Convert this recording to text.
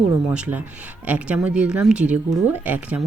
গুঁড়ো মশলা। 1 চামচ দিয়ে দিলাম জিরে গুঁড়ো, 1 চামচ।